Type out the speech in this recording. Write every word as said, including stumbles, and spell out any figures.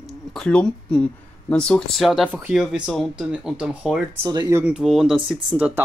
Klumpen. Man sucht, schaut einfach hier wie so unter, unterm Holz oder irgendwo und dann sitzen da.